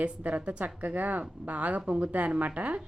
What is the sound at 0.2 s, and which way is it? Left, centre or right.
A woman's voice, right.